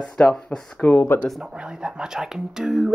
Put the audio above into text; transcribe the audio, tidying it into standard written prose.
Stuff for school, but there's not really that much I can do.